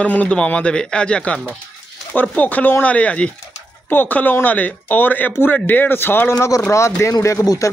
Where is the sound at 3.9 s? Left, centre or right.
Left.